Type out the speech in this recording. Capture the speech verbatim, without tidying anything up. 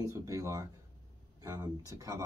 Would be like um, to cover.